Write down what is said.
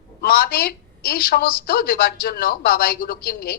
মাদের এই সমস্ত দেবার জন্য বাবা এগুলো কিনলেন।